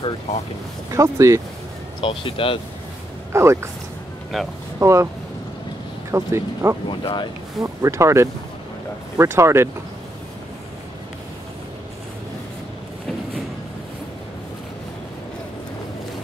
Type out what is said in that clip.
Her talking. Kelsey. That's all she does. Alex. No. Hello. Kelsey. Oh. You wanna die? Oh, retarded. You wanna die? Retarded.